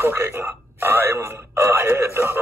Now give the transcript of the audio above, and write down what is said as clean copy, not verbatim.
Cooking. I'm ahead.